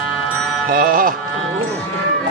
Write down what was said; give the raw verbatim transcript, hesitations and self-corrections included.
Ah.